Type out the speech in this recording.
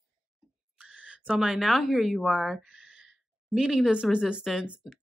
So I'm like, now here you are meeting this resistance.